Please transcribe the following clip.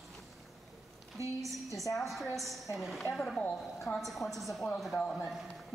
These disastrous and inevitable consequences of oil development.